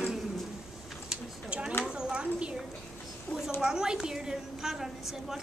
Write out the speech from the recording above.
Johnny with a long white beard and pot on his head walked.